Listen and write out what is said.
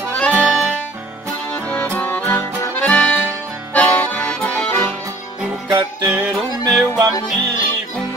O carteiro, meu amigo,